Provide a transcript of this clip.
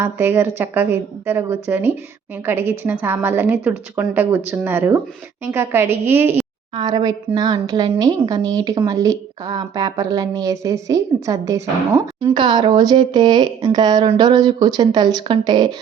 అత్తయ్య గారు చక్కగా ఇద్దరు కూర్చొని మేము కడిగిచ్చిన సామాన్లన్నీ తుడుచుకుంటూ కూర్చున్నారు. ఇంకా కడిగి ఆరబెట్టిన అంట్లన్నీ ఇంకా నీట్గా మళ్ళీ పేపర్లన్నీ వేసేసి సర్దేశాము. ఇంకా ఆ రోజైతే ఇంకా రెండో రోజు కూర్చొని తలుచుకుంటే.